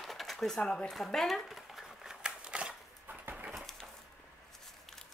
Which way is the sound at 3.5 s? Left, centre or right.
Centre.